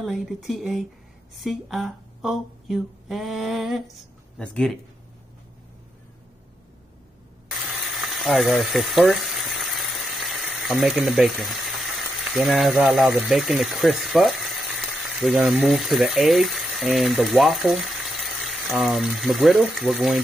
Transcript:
Gelatatious. Let's get it. All right, guys, so first, I'm making the bacon. Then as I allow the bacon to crisp up, we're gonna move to the egg and the waffle McGriddle. We're going